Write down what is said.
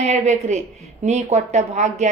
ಹೇಳ್ಬೇಕ್ರಿ, ನೀ ಕೊಟ್ಟ ಭಾಗ್ಯ.